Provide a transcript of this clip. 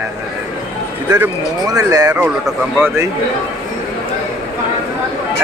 ഇതൊരു 3 ലെയറേ ഉള്ളൂ കേട്ടോ സംഭവം. ഇത്.